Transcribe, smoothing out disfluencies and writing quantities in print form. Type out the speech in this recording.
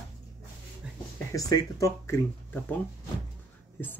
É receita Tocrim, tá bom?